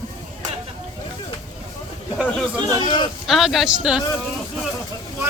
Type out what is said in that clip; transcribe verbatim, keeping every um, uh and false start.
Aha kaçtı.